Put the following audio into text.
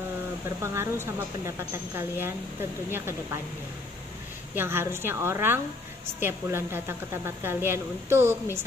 Berpengaruh sama pendapatan kalian tentunya ke depannya. Yang harusnya orang setiap bulan datang ke tempat kalian untuk